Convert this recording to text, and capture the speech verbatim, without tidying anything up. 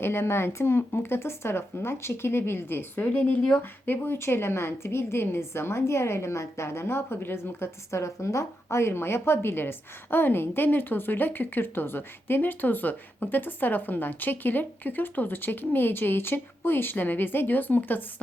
Elementin mıknatıs tarafından çekilebildiği söyleniliyor ve bu üç elementi bildiğimiz zaman diğer elementlerden ne yapabiliriz? Mıknatıs tarafından ayırma yapabiliriz. Örneğin demir tozuyla kükürt tozu. Demir tozu mıknatıs tarafından çekilir. Kükürt tozu çekilmeyeceği için bu işleme biz ne diyoruz? Mıknatıs.